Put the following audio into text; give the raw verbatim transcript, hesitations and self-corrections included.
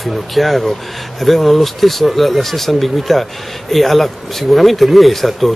Finocchiaro, avevano lo stesso, la, la stessa ambiguità e alla, sicuramente lui è stato.